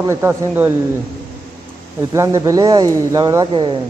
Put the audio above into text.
Le está haciendo el plan de pelea y la verdad que